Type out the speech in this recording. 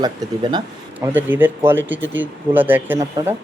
লাগতে দিবে না। আমাদের রিবের কোয়ালিটি যদি গুলা দেখেন আপনারা।